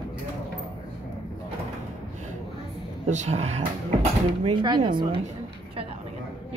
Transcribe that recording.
That's how I have it to begin Try this one with. again. Try that one again.